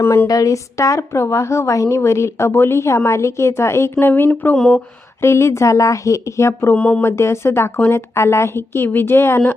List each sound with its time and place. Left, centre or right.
0.0 s speech: left
0.3 s speech: left
5.2 s speech: left
6.7 s a sound: centre
7.0 s speech: left